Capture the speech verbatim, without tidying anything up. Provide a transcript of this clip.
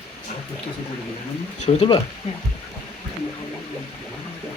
ছবি তুলবা? হ্যাঁ।